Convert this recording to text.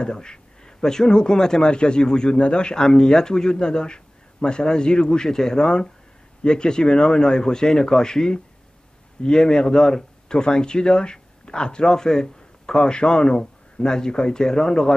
نداشت و چون حکومت مرکزی وجود نداشت، امنیت وجود نداشت. مثلا زیر گوش تهران یک کسی به نام نایب حسین کاشی یه مقدار تفنگچی داشت، اطراف کاشان و نزدیکای تهران رو.